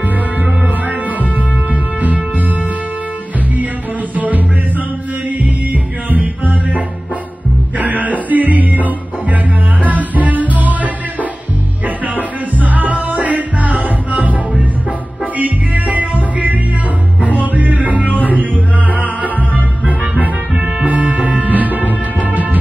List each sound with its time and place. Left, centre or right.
2.0 s music: right
5.4 s music: right
7.8 s music: right
9.8 s music: right
12.2 s music: right
15.3 s music: right
18.0 s music: left
18.9 s music: right